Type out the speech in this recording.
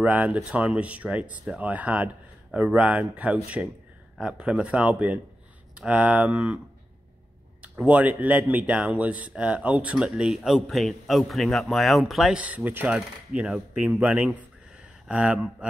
Around the time restraints that I had around coaching at Plymouth Albion. What it led me down was ultimately opening up my own place, which I've, you know, been running.